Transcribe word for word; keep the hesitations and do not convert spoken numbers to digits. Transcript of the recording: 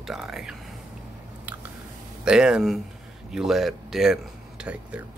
Die. Then you let Dent take their